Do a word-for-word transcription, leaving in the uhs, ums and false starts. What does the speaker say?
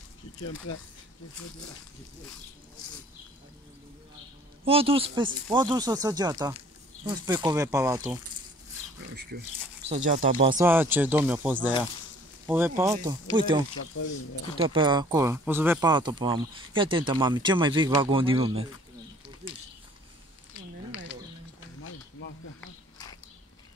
Și ce-mi place? O adus pe, o adus o săgeata. Nu spui că o reparatul. Nu știu. Săgeata albastră, ce domn a fost de ea. O reparat-o? Uite-o. Uite-o pe acolo. O să reparat-o pe mamă. Ia atentă, mami, cel mai vechi vagon din lume. Unde nu mai este. Mai, mai.